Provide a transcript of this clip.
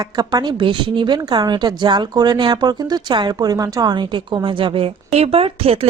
1 cup পানি বেশি নেবেন, কারণ এটা জাল করে নেওয়ার পর কিন্তু চায়ের পরিমাণটা অনেকটাই কমে যাবে। এবার থেতলে